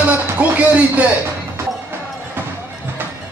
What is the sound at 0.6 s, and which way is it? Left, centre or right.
Speech, right.